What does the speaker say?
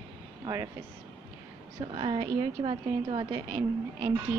Orifice. So ear की बात करें तो आता है।